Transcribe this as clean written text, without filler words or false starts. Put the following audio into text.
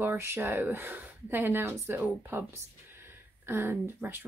Boris Show, they announced that all pubs and restaurants.